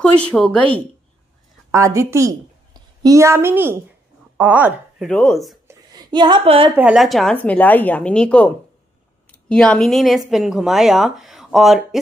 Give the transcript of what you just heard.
खुश हो गई। आदिति, यामिनी और रोज। यहाँ पर पहला चांस मिला यामिनी को। यामिनी ने स्पिन घुमाया और।